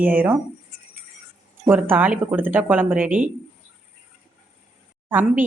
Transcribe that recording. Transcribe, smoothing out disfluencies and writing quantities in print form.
ஆயிரும். ஒரு தாளிப்பு கொடுத்துட்டா குழம்பு ரெடி. தம்பி.